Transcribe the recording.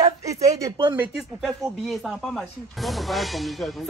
Essayé de prendre métis pour faire faux billet, ça n'a pas marché. Ton papa est commissaire.